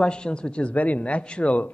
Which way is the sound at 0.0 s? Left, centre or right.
Left.